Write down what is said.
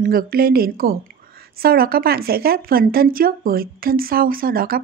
Ngực lên đến cổ. Sau đó các bạn sẽ ghép phần thân trước với thân sau, sau đó các